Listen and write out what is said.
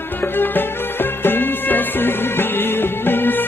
Kimsesiz bir.